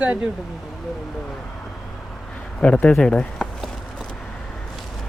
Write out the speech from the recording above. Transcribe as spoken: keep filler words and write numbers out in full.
ഇടത്തെ സൈഡേ.